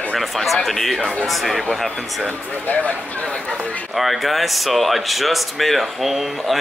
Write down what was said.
We're gonna find something to eat and we'll see what happens then. All right guys, so I just made it home. I